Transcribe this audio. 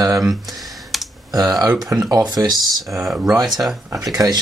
OpenOffice Writer application.